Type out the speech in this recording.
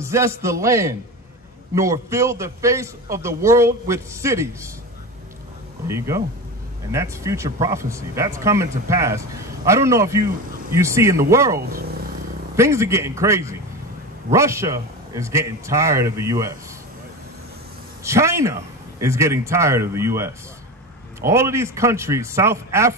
Possess the land, nor fill the face of the world with cities. There you go. And that's future prophecy. That's coming to pass. I don't know if you see in the world, things are getting crazy. Russia is getting tired of the U.S. China is getting tired of the U.S. All of these countries, South Africa.